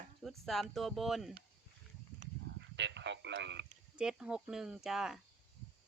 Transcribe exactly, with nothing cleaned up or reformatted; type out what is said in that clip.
ชุดสามตัวบน เจ็ดหกหนึ่ง เจ็ดหกหนึ่งจ้า